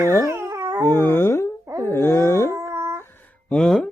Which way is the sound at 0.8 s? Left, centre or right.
Left.